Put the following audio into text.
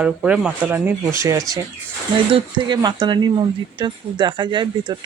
উপরে মাতারানী বসে আছে। মানে দূর থেকে মাতারানী মন্দিরটা খুব দেখা যায়, ভিতরটা।